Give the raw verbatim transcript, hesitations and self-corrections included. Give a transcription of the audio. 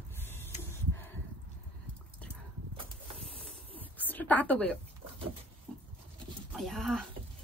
कस्तो तातो भयो। या।